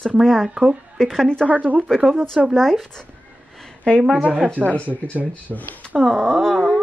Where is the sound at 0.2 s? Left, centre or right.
Centre.